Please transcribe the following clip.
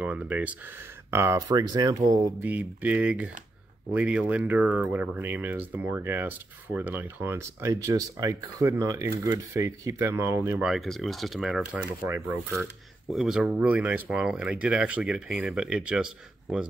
On the base. For example, the big Lady Olynder, or whatever her name is, the Morghast for the Night Haunts, I could not in good faith keep that model nearby because it was just a matter of time before I broke her. It was a really nice model, and I did actually get it painted, but it just was